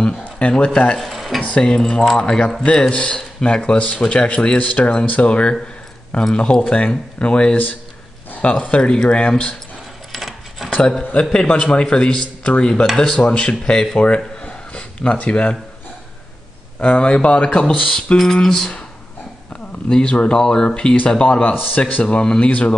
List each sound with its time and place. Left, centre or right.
0.4 s speech: left
0.9 s a sound: centre
1.4 s speech: left
10.1 s keys jangling: centre
10.8 s speech: centre
13.2 s speech: left
16.8 s speech: left
19.9 s speech: centre
21.7 s speech: left
22.0 s speech: centre